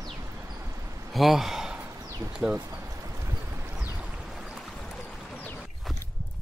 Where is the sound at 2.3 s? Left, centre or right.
Centre.